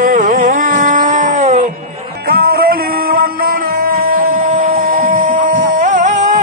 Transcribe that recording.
காரொளி வண்ணனே.